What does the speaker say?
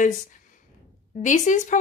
This is probably